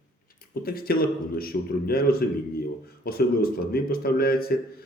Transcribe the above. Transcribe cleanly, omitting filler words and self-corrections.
У тексті лакуна, що утрудняє розуміння його, особливо складним представляється.